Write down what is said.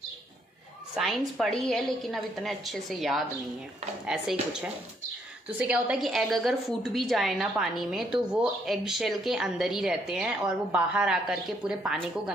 Science पढ़ी है लेकिन अब इतने अच्छे से याद नहीं है, ऐसे ही कुछ है। तो उससे क्या होता है कि एग अगर फूट भी जाए ना पानी में तो वो एग शेल के अंदर ही रहते हैं और वो बाहर आकर के पूरे पानी को।